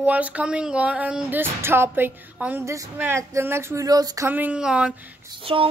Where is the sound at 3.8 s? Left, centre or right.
Right.